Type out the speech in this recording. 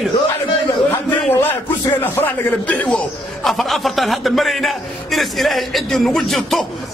Haddii wallaahi kursigeena afaraha lagala bixi wao, afar afartaan hadda maraynaa, inas Ilaahay ciddii nagu jirto.